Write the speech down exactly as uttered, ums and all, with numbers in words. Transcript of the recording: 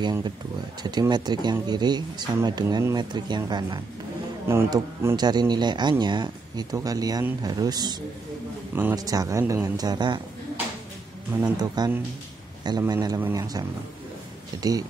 Yang kedua. Jadi metrik yang kiri sama dengan metrik yang kanan. Nah, untuk mencari nilai A-nya itu kalian harus mengerjakan dengan cara menentukan elemen-elemen yang sama. Jadi